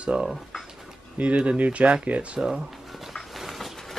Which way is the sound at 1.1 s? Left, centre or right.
Right.